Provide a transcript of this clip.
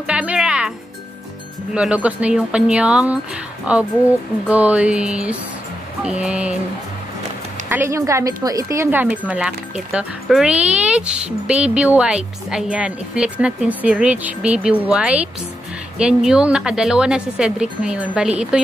Camera! Lologos na yung kanyang buhok, guys. Ayan. Alin yung gamit mo? Ito yung gamit mo, Lak. Ito. Rich Baby Wipes. Ayan. I-flex natin si Rich Baby Wipes. Yan yung nakadalawa na si Cedric ngayon. Bali, ito.